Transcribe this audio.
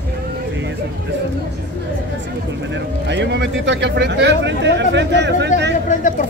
Sí, es un clásico colmenero. Ahí un momentito aquí al frente. Al frente, al frente, al frente. Al frente, por